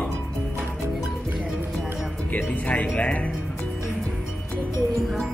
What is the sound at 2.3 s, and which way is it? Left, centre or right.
Speech, left.